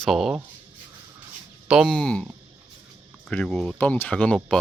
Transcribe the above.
덤 그리고 덤 작은 오빠.